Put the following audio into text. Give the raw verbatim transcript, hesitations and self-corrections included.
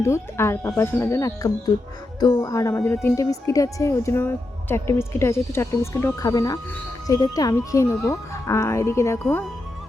দুধ আর পাপা সোনার জন্য এক কাপ দুধ। তো আর আমার জন্য তিনটে বিস্কিট আছে, ওর জন্য চারটে বিস্কিট আছে। তো চারটে বিস্কিটও খাবে না, সেক্ষেত্রে আমি খেয়ে নেবো। আর এদিকে দেখো।